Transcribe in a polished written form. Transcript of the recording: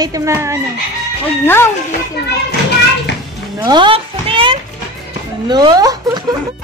Itim na ano. Huwag na, huwag itim na. No! Sa tingin? Ano?